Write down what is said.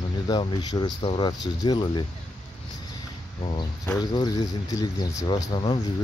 Недавно еще реставрацию сделали. Вот. Я же говорю, здесь интеллигенция. В основном живет.